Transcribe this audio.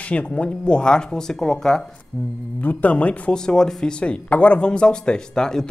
Com um monte de borracha para você colocar do tamanho que for o seu orifício aí. Agora vamos aos testes, tá? Eu